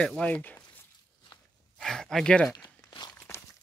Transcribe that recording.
Like, I get it.